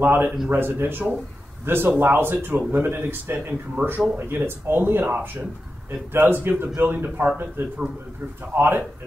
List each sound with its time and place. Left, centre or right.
0.0 s a man's voice: right